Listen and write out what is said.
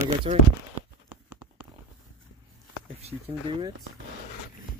If she can do it.